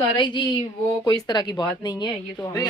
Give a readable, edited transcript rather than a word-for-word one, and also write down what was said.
सारा ही जी, वो कोई इस तरह की बात नहीं है, ये तो। नहीं।